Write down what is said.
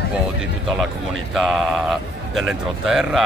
Di tutta la comunità dell'entroterra.